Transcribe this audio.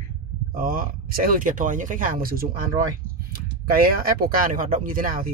Đó, sẽ hơi thiệt thòi những khách hàng mà sử dụng Android. Cái Apple Car này hoạt động như thế nào thì